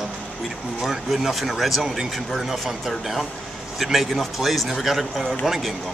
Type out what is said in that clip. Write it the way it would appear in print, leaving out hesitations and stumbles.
We weren't good enough in the red zone. We didn't convert enough on third down. Didn't make enough plays. Never got a running game going.